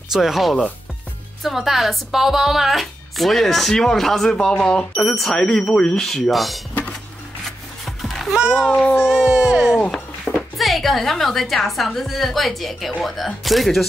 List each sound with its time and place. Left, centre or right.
0.1 s a woman's voice: centre; by 5.0 s left
5.0 s speech: centre
6.3 s a woman's voice: centre
7.4 s music: centre
8.4 s a child's voice: centre
10.3 s music: centre
10.6 s a woman's voice: centre